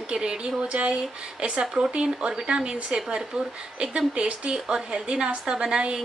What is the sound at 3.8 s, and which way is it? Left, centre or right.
Speech, right.